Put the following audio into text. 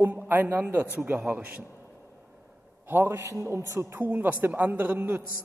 Um einander zu gehorchen. Horchen, um zu tun, was dem anderen nützt.